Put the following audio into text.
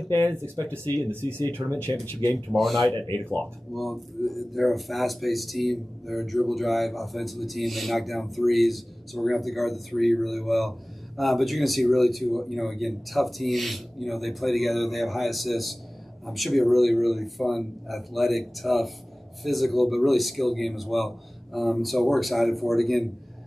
Fans expect to see in the CCA Tournament Championship game tomorrow night at 8 o'clock? Well, they're a fast-paced team. They're a dribble drive offensively team. They knock down threes, so we're going to have to guard the three really well. But you're going to see really two, again, tough teams. They play together. They have high assists. Should be a really, really fun, athletic, tough, physical, but really skilled game as well. So we're excited for it. Again,